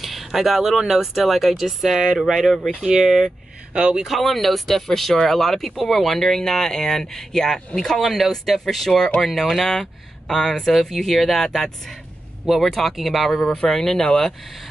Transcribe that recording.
I got little Nosta, like I just said, right over here. Oh, we call him Nosta for short. A lot of people were wondering that, and yeah, we call him Nosta for short, or Nona. So if you hear that, that's what we're talking about. We're referring to Noah.